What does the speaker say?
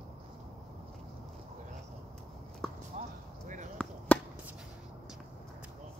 Buenazo.